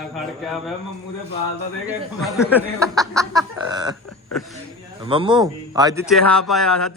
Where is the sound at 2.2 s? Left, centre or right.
Centre.